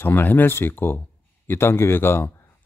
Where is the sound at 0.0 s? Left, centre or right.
Left.